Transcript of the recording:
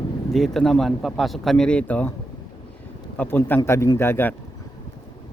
Dito naman, papasok kami rito papuntang tabing dagat.